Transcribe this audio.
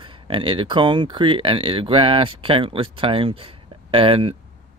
into the concrete, into the grass countless times, and